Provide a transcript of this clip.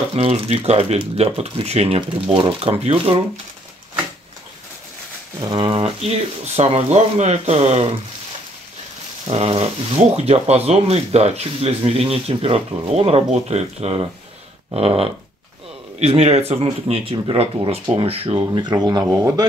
USB кабель для подключения прибора к компьютеру. И самое главное, это двухдиапазонный датчик для измерения температуры. Он работает, измеряется внутренняя температура с помощью микроволнового датчика.